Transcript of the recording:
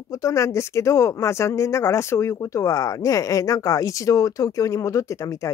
ことなんですけど、まあ残念ながらそういうことはね、なんか一度東京に戻ってたみたい。